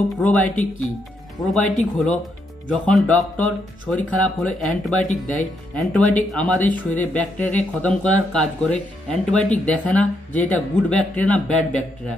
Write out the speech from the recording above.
Probiotic কি? Probiotic হলো যখন ডক্টর শরীর খারাপ হলে অ্যান্টিবায়োটিক দেয়, অ্যান্টিবায়োটিক আমাদের শরীরে ব্যাকটেরিয়াকে খতম করার কাজ করে। অ্যান্টিবায়োটিক দেখে না যে এটা গুড ব্যাকটেরিয়া না ব্যাড ব্যাকটেরিয়া।